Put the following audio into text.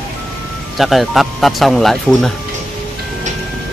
Chắc là tắt xong lại phun thôi.